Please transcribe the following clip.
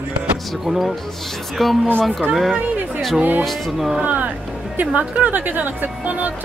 この質感もなんかね、上質な。はい。で、真っ黒だけじゃなくて、ここのち